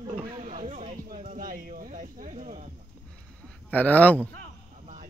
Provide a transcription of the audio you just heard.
Tá estudando aí, tá estudando. É não?